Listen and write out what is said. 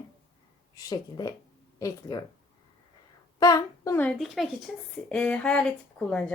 Şu şekilde ekliyorum. Ben bunları dikmek için hayalet ip kullanacağım.